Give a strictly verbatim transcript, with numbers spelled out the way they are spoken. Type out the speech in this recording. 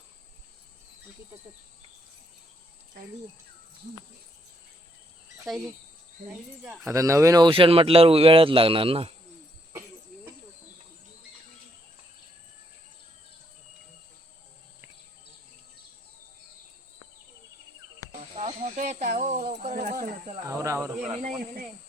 आता नवीन औषध म्हटल्यावर वेळच लागणार ना. पाऊस मोठं येता हो, लवकर लवकर. आवरा आवरा. मी नाही, मी नाही.